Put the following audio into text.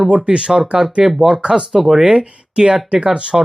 অন্তর্বর্তী সরকারকে বরখাস্ত করে কেয়ারটেকার।